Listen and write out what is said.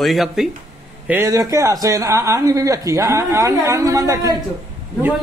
Dije a ti. Ella dijo, ¿qué hace? Ani vive aquí. Ani manda aquí.